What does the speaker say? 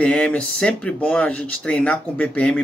É sempre bom a gente treinar com BPM.